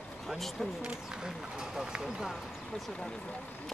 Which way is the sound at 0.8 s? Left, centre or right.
Centre.